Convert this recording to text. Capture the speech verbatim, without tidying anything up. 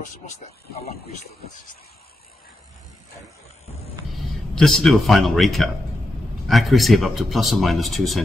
Prossimo step all'acquisto del sistema. Just to do a final recap, accuracy of up to plus or minus two centimeters.